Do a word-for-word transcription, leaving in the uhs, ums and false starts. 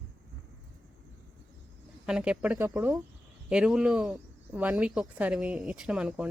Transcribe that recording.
మనకి ఎప్పటికప్పుడు ఎరువులు వన్ వీక్ ఒకసారి ఇచ్చినాం అనుకోండి.